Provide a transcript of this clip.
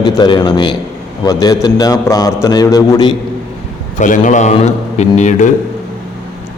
തരണമേ. അപ്പോൾ അദ്ദേഹത്തിന്റെ ആ പ്രാർത്ഥനയുടെ കൂടി ഫലങ്ങളാണ് പിന്നീട്.